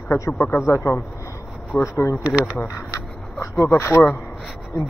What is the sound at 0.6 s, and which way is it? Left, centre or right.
Speech, left.